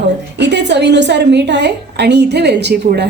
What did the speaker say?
इथे चवीनुसार मीठ आहे आणि इथे वेलची पूड आहे.